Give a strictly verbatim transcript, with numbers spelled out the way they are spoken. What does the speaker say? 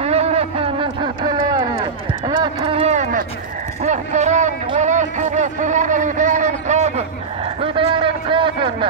ليلة من تلك الليالي، لكن اليوم يخسرون ولكن يصلون لدور قادم، لدور قادم.